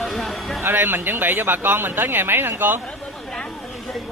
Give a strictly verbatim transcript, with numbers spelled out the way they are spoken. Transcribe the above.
Ở đây mình chuẩn bị cho bà con mình tới ngày mấy nè cô?